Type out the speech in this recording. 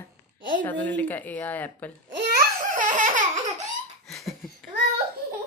शादू ने लिखा AI Apple.